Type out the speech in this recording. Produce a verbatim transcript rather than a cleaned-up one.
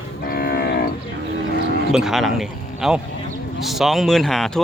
เบิ่งขาหลังนี่ เอา สองหมื่นหาทั่ว